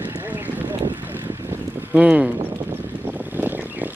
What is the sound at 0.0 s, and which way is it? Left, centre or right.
Vehicle, right.